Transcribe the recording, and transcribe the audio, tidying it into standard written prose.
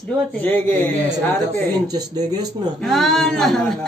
Jeges, ada pe. Princess degesna. Nah, nah.